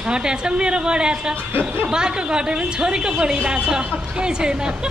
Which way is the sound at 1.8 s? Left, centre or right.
Centre.